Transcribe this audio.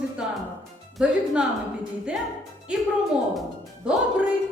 Світанок. До вікна ми підійдемо і промовимо: Добрий.